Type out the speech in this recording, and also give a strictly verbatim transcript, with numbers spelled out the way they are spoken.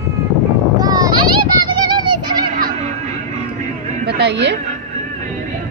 बताइए।